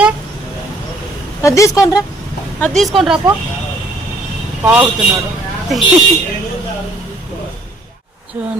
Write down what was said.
అది తీసుకోండి రా, అది తీసుకోండి రా పో. పాగుతున్నాడు. చూడండి.